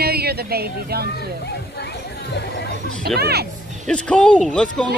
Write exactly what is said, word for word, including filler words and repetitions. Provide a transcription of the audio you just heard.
Know you're the baby, don't you? It's shivering. It's cold. Let's go.